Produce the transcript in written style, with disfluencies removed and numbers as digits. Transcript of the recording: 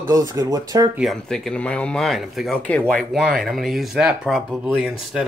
Goes good with turkey, I'm thinking in my own mind. I'm thinking, okay, white wine. I'm going to use that probably instead